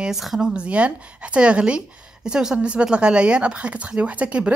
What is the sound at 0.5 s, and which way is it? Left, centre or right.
Speech, centre.